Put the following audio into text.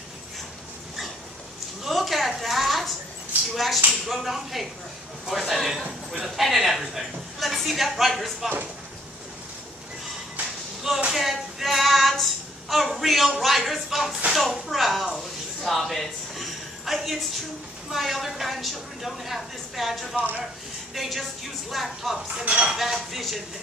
Look at that. You actually wrote on paper. Of course I did. With a pen and everything. Let's see that writer's bump. Look at that. A real writer's bump. So proud. Stop it. It's true. My other grandchildren don't have this badge of honor. They just use laptops and have bad vision.